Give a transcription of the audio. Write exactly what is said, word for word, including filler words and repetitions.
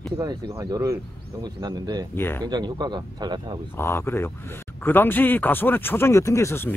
시간이 지금 한 열흘 정도 지났는데 예. 굉장히 효과가 잘 나타나고 있습니다. 아, 그래요? 네. 그 당시 이 과수원의 초종이 어떤 게 있었습니까?